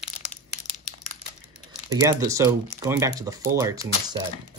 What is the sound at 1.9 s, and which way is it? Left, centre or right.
Speech, centre.